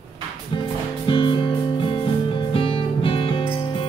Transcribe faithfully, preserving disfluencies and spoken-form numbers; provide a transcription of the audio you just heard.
(no speech)